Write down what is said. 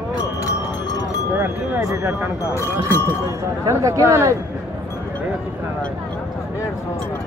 کیویں چاچا چݨکا؟ چݨکا کیویں لائے؟ 150۔